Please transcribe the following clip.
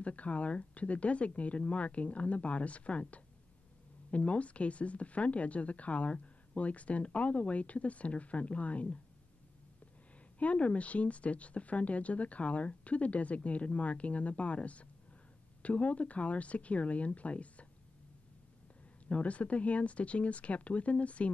The collar to the designated marking on the bodice front. In most cases, the front edge of the collar will extend all the way to the center front line. Hand or machine stitch the front edge of the collar to the designated marking on the bodice to hold the collar securely in place. Notice that the hand stitching is kept within the seam.